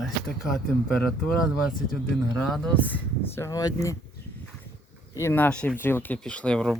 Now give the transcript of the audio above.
Ось така температура, 21 градус сьогодні. І наші бджілки пішли в роботу.